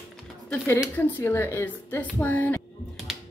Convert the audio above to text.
The fitted concealer is this one.